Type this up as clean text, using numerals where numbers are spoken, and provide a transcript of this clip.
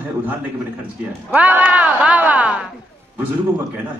है, उधार लेके मैंने खर्च किया है। वाह वाह वाह वाह। बुजुर्गों का कहना।